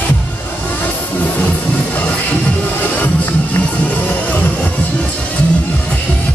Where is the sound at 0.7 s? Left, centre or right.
Left.